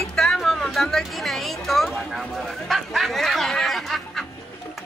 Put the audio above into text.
Estamos montando el guineíto.